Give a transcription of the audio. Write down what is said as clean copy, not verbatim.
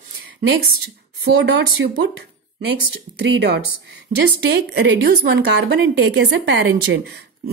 Next 4 dots you put. Next 3 dots. Just take, reduce one carbon and take as a parent chain.